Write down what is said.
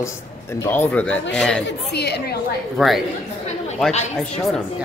Involved with it. I wish you could see it in real life. Right. It looks kind of like I showed him.